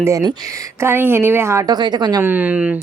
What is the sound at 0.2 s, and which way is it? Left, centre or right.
Speech, right.